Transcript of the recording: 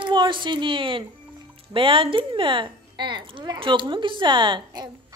Var senin. Beğendin mi? Evet. Çok mu güzel? Evet.